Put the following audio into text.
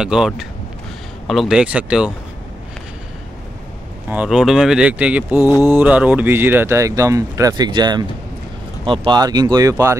God, आप लोग देख सकते हो। और रोड में भी देखते हैं कि पूरा रोड बिजी रहता है, एकदम ट्रैफिक जैम। और पार्किंग, कोई भी पार्किंग।